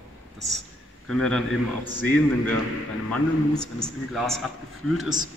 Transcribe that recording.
Das können wir dann eben auch sehen, wenn wir bei einem Mandelmus, wenn es im Glas abgefüllt ist.